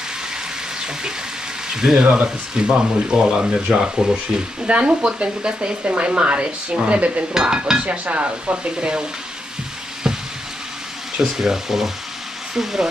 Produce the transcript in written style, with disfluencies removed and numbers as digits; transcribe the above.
Și un pic. Și bine era dacă schimbam noi ăla, mergea acolo și... Dar nu pot, pentru că asta este mai mare și îmi trebuie pentru apă și așa foarte greu. Ce scrie acolo? Sub vreo.